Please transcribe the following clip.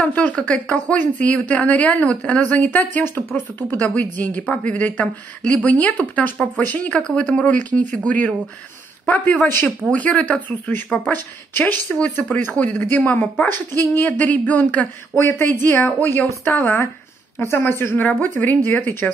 Там тоже какая-то колхозница, ей вот она реально вот, она занята тем, что просто тупо добыть деньги. Папе, видать, там либо нету, потому что папа вообще никак в этом ролике не фигурировал. Папе вообще похер, это отсутствующий папаш. Чаще всего это происходит, где мама пашет, ей нет до ребенка. Ой, отойди, а, ой, я устала, а. Вот сама сижу на работе, время 9 час.